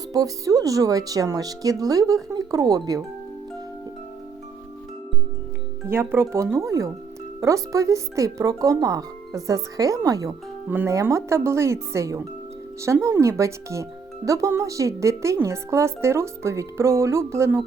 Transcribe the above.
Розповсюджувачами шкідливих мікробів. Я пропоную розповісти про комах за схемою мнемотаблицею. Шановні батьки, допоможіть дитині скласти розповідь про улюблену